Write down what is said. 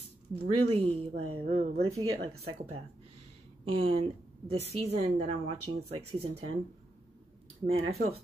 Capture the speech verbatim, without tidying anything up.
Really, like, ugh, what if you get like a psychopath? And the season that I'm watching, it's like season ten. Man, I feel